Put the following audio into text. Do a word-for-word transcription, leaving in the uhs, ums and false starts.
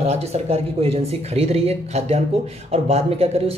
राज्य सरकार की कोई एजेंसी खरीद रही है खाद्यान्न को और बाद में क्या कर रही है?